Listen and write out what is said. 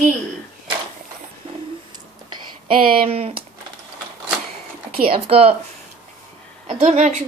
Okay, I've got, I don't actually